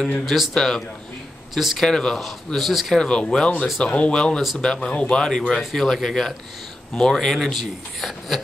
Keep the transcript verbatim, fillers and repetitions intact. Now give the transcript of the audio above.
And just uh, just kind of a there's just kind of a wellness, a whole wellness about my whole body where I feel like I got more energy.